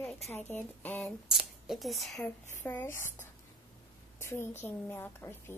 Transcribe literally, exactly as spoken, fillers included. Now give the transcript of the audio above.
Excited, and it is her first drinking milk or feeding.